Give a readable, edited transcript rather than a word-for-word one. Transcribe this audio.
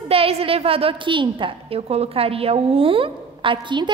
10 elevado à quinta, eu colocaria o 1, a quinta.